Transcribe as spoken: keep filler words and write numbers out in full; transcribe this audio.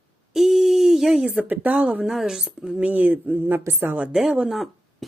І я її запитала, вона ж мені написала, де вона.